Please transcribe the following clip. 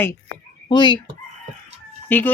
Uy. Igo.